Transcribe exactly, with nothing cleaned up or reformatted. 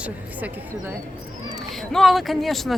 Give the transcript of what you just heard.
Всяких людей. Ну, але, звісно,